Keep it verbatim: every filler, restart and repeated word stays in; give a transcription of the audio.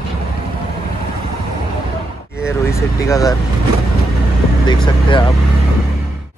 ये रोहित शेट्टी का घर देख सकते हैं आप।